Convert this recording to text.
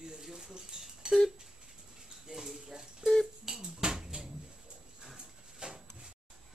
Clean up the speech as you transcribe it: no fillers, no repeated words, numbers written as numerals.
Yoghurt. Piep. Denk ik, ja. Piep.